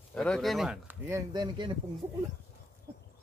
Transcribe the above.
Pero keni, yan, then keni, pungguk la.